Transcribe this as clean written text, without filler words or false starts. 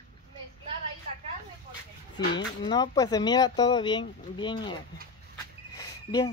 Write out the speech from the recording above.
Mezclar ahí la carne porque... Sí, no, pues se mira todo bien, bien, bien.